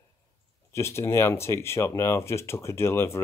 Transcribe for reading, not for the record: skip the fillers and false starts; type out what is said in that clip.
Just in the antique shop now, I've just took a delivery.